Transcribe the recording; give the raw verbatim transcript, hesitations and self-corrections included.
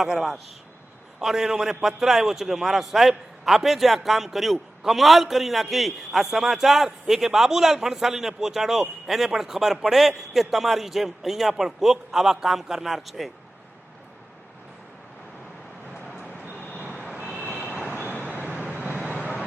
કરવા છે. અને એનો મને પત્ર આવ્યો છે કે મારા સાહેબ, આપે જે આ કામ કર્યું, કમાલ કરી નાખી. આ સમાચાર એ કે બાબુલાલ ભણસાલીને પહોંચાડો, એને પણ ખબર પડે કે તમારી જેમ અહીંયા પણ કોક આવા કામ કરનાર છે.